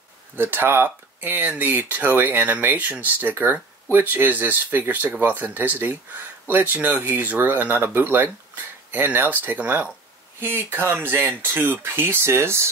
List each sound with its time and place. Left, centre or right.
0.4 s speech: right